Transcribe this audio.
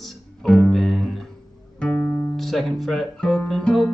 Open, second fret, open, open.